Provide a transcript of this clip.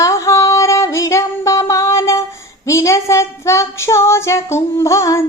హార విడంబమాన విలసత్వక్షోజ కుంభాన్.